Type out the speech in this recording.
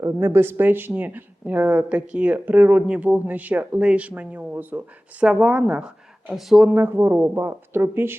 Небезпечні такі природні вогнища лейшманіозу. В саванах сонна хвороба, в тропічних